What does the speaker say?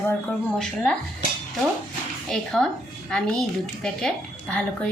ব্যবহার করব মশলা। তো এখন আমি দুটি প্যাকেট ভালো করে।